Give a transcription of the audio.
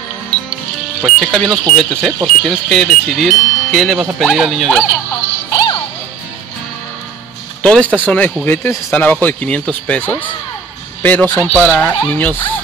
Pues checa bien los juguetes, ¿eh? Porque tienes que decidir qué le vas a pedir al niño Dios. Toda esta zona de juguetes están abajo de 500 pesos, pero son para niños.